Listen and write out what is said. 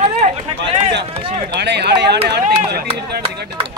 आड़े आड़े आड़े आड़े।